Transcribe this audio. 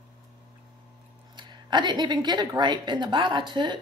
I didn't even get a grape in the bite I took.